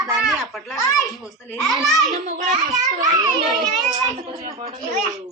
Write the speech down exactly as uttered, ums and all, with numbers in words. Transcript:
దాన్ని అప్పట్లో దాన్ని వస్తలేదు. నాయనమ్మ కూడా మస్తు వాడుతుండే. పాటలు.